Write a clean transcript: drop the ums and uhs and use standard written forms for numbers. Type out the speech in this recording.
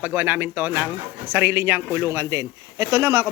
Pagawa namin to ng sarili niyang kulungan din. Ito naman,